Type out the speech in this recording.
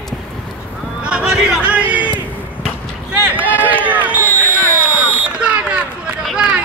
Arriva! Dai! Dai, cazzo, raga, dai!